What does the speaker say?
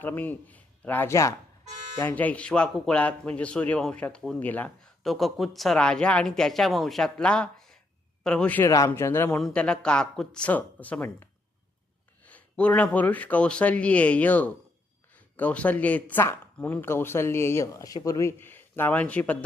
पराक्रमी राजा यांच्या इक्ष्वाकू कुळात म्हणजे सूर्यवंशात होऊन गेला. तो ककुत्स राजा आणि त्याच्या वंशातला प्रभू श्री रामचंद्र, म्हणून त्याला काकुत्स्थ असं म्हणतात. पूर्ण पुरुष कौसल्येय, कौसल्येचा म्हणून कौसल्येय अशी पूर्वी नावांची पद्धत.